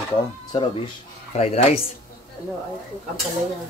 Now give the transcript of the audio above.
To, co robisz? Fried rice? No, I cook ampalaya.